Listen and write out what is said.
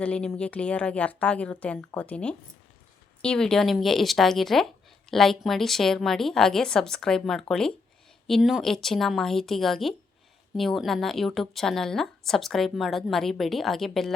ನಿಮಗೆ ಕ್ಲಿಯರಾಗಿ ಅರ್ಥ ಆಗಿರುತ್ತೆ ಅಂದ್ಕೋತೀನಿ. ಈ ವಿಡಿಯೋ ನಿಮಗೆ ಇಷ್ಟ ಆಗಿದ್ರೆ ಲೈಕ್ ಮಾಡಿ, ಶೇರ್ ಮಾಡಿ, ಹಾಗೆ ಸಬ್ಸ್ಕ್ರೈಬ್ ಮಾಡ್ಕೊಳ್ಳಿ. ಇನ್ನೂ ಹೆಚ್ಚಿನ ಮಾಹಿತಿಗಾಗಿ ನೀವು ನನ್ನ ಯೂಟ್ಯೂಬ್ ಚಾನಲ್ನ ಸಬ್ಸ್ಕ್ರೈಬ್ ಮಾಡೋದು ಮರಿಬೇಡಿ. ಹಾಗೆ ಬೆಲ್.